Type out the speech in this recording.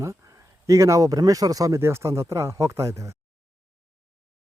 ಈಗ ನಾವು ಬ್ರಹ್ಮೇಶ್ವರ ಸ್ವಾಮಿ ದೇವಸ್ಥಾನದ ಹತ್ರ ಹೋಗ್ತಾ ಇದ್ದೇವೆ.